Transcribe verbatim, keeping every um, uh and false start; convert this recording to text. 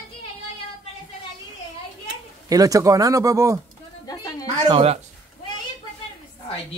¿Y los chocobananos, Pepo? Ya están. No, ¿verdad? Voy a ir, pues, espérame. Ay,